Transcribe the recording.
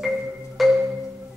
(no speech)